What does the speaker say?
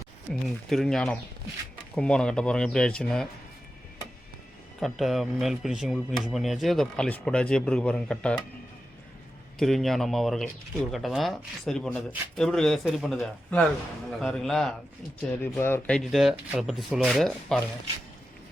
திருஞானம் கும்பகோணம் கட்ட பாருங்கள் எப்படி ஆயிடுச்சுன்னு. கட்டை மேல் ஃபினிஷிங் உள் ஃபினிஷிங் பண்ணியாச்சு. அதை பாலிஷ் போட்டாச்சு. எப்படி இருக்கு பாருங்கள் கட்டை. திருஞானம் அவர்கள் இவர் கட்டை தான் சரி பண்ணது. எப்படி இருக்கு சரி பண்ணது? நல்லா இருக்கு. நல்லா பாருங்களா. சரி, இப்போ அவர் கைட்டிட்டு அதை பற்றி சொல்லுவார், பாருங்கள்.